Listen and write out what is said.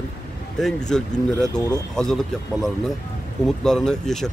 En güzel günlere doğru hazırlık yapmalarını, umutlarını yeşertmelerini.